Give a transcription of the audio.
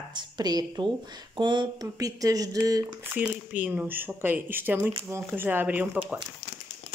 Preto com pepitas de filipinos. Ok, isto é muito bom que eu já abri um pacote.